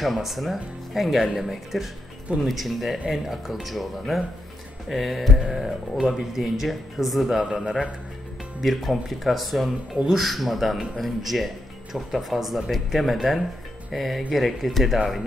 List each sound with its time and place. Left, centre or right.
0.0 s speech: centre
7.4 s speech: right
8.5 s speech: centre